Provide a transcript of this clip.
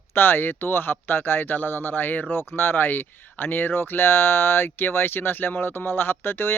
हप्ता आहे तो हप्ता काय झाला जाणार आहे, रोखणार आहे. आणि रोखल्या KYC नसल्यामुळं तुम्हाला हप्ता तो.